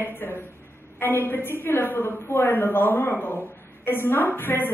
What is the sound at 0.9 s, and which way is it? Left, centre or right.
A woman's voice, left.